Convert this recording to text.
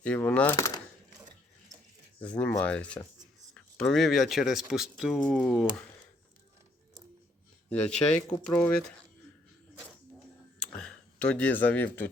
І вона знімається. Провів я через пусту ячейку провід. Тоді завів тут.